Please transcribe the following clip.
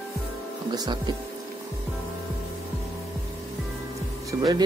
Agak sakit. Sebenarnya dia.